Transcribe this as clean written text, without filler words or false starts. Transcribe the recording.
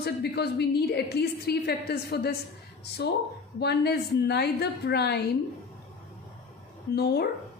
It because we need at least three factors for this. So 1 is neither prime nor